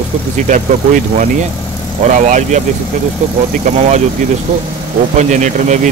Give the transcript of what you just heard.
दोस्तों, किसी टाइप का कोई धुआं नहीं है। और आवाज़ भी आप देख सकते हैं दोस्तों, बहुत ही कम आवाज़ होती है दोस्तों। ओपन जनरेटर में भी।